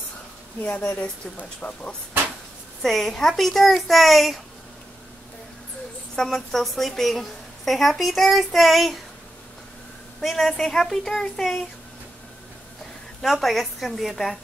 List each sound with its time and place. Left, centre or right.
0.6 s speech: left
2.8 s a woman's voice: centre
6.1 s a woman's voice: centre
10.2 s a woman's voice: centre
13.2 s a woman's voice: centre